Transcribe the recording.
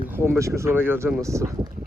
15 gün sonra geleceğim nasılsa.